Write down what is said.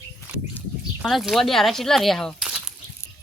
મને જોવા દે, હારા કેટલા રહ્યા હો.